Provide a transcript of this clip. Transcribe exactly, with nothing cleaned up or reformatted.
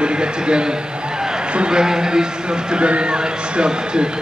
To get together, from very heavy stuff to very light stuff to.